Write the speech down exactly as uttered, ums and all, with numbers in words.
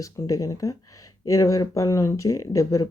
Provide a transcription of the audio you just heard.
చేసుకుంటే కనుక ఇరవై రూపాయల నుంచి డెబ్బై.